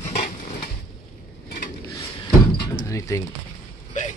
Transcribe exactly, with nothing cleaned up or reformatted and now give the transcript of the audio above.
Anything back